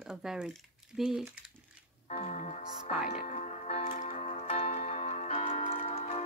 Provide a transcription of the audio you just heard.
A very big spider.